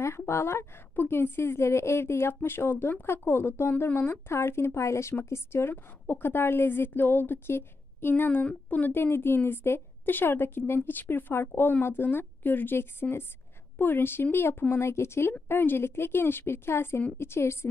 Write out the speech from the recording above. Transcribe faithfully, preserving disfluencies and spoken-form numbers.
Merhabalar. Bugün sizlere evde yapmış olduğum kakaolu dondurmanın tarifini paylaşmak istiyorum. O kadar lezzetli oldu ki inanın bunu denediğinizde dışarıdakinden hiçbir fark olmadığını göreceksiniz. Buyurun şimdi yapımına geçelim. Öncelikle geniş bir kasenin içerisine